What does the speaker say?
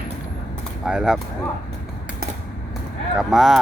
ไปแล้วครับ กลับมา